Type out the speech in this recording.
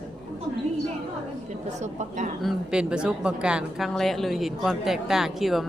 ເປັນປະສົບການ. ເປັນປະສົບການຄັ້งแรกเลย เห็นความแตกต่าง คิดว่า